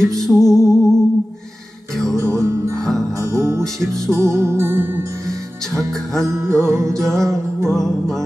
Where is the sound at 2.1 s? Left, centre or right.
Right.